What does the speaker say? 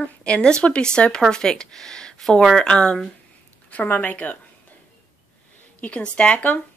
And this would be so perfect for my makeup. You can stack them.